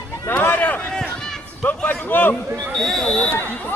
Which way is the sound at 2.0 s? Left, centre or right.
Left.